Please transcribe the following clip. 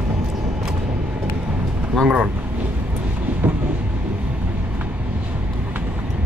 Long roll.